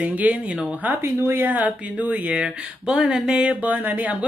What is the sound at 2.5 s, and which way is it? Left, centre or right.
Speech, centre.